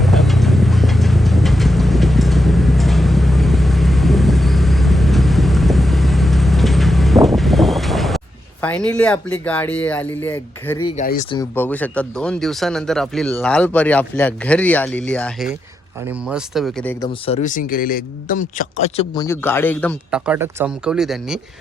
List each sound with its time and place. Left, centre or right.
0.0 s vehicle: centre
8.6 s speech: centre
10.8 s speech: left
11.3 s speech: centre
17.1 s a man's voice: left; by 21.3 s centre